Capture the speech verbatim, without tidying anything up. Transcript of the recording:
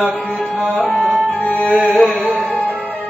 থাকতে।